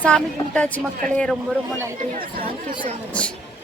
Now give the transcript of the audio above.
சாமி கும்பிட்டாச்சு மக்களே. ரொம்ப ரொம்ப நன்றி. Thank you so much.